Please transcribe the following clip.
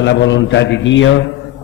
La volontà di Dio.